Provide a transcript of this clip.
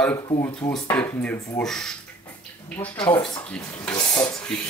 Półtłusty Włoszczowski.